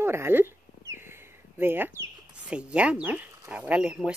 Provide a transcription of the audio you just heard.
Floral, vea, se llama, ahora les muestro.